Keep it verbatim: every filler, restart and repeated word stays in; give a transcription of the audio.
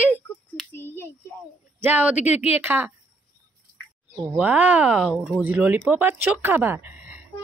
খুব খুশি। যা ওদিকে গিয়ে খা। ওয়াও, রোজ ললিপপ আর চোখ খাবার।